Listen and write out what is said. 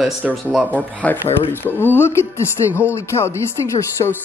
There was a lot more high priorities, but look at this thing. Holy cow, these things are so